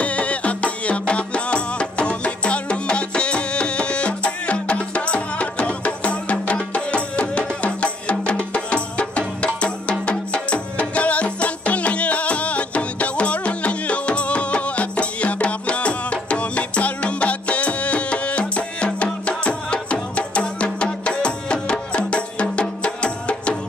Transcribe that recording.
Afiya baax na doomi Fallu Mbàkke. Galas sant nañ la, ñun de wóolu nañ la woo. Afiya baax na doomi Fallu Mbàkke.